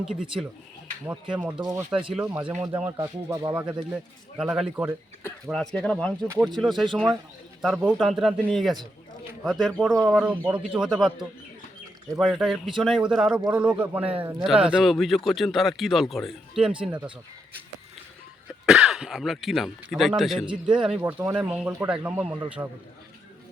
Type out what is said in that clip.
হুমকি দিচ্ছিল, মদ খেয়ে মদ্যপ অবস্থায় ছিল। মাঝে মধ্যে আমার কাকু বা বাবাকে দেখলে গালাগালি করে। এবার আজকে এখানে ভাঙচুর করছিল, সেই সময় তার বউ টানতে টানতে নিয়ে গেছে। হয়তো এরপরও আবারও বড় কিছু হতে পারতো। এবার এটা এর পিছনেই ওদের আরও বড় লোক, মানে নেতা আছে। যাদের নামে অভিযোগ করছেন তারা কি দল করে? টিএমসির নেতা সব। আপনার কি নাম, কি দায়িত্ব আমার নাম আছেন? দেবজিৎ দে, আমি বর্তমানে মঙ্গলকোট 1 নম্বর মণ্ডল সভাপতি।